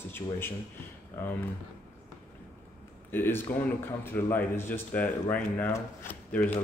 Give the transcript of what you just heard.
Situation. It is going to come to the light. It's just that right now there is a